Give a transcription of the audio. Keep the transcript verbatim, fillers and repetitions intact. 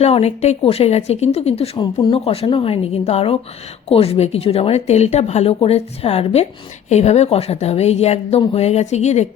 অনেকটাই কষে গেছে কিন্তু কিন্তু সম্পূর্ণ কষানো হয়নি, কিন্তু আরও কষবে কিছুটা, মানে তেলটা ভালো করে ছাড়বে, এইভাবে কষাতে হবে। এই যে একদম হয়ে গেছে গিয়ে দেখতে।